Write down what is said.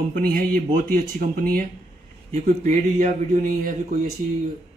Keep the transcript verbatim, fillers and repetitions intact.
Company है, ये बहुत ही अच्छी कंपनी है। ये कोई पेड या वीडियो नहीं है, अभी कोई ऐसी।